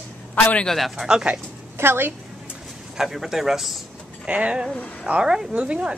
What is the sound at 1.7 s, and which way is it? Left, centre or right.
Speech, right.